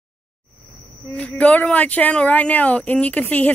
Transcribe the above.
Go to my channel right now and you can see his.